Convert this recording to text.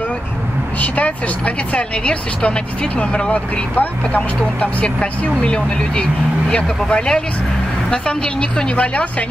Считается, что официальная версия, что она действительно умерла от гриппа, потому что он там всех косил, миллионы людей якобы валялись. На самом деле никто не валялся.